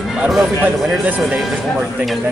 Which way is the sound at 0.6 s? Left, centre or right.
Centre.